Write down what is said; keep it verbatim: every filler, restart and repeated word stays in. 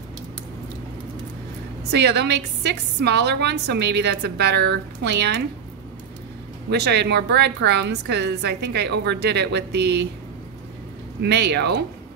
So yeah, they'll make six smaller ones, so maybe that's a better plan. Wish I had more breadcrumbs 'cause I think I overdid it with the mayo.